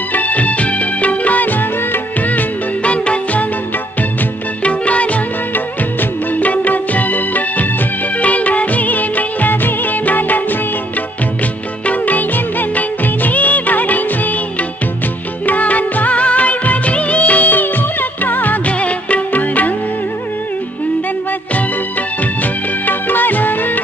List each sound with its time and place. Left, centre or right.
0.1 s music of bollywood: left
4.6 s music: left
8.2 s music of bollywood: left
11.8 s music of bollywood: left
15.4 s music of bollywood: left
18.2 s music: left
22.4 s music: left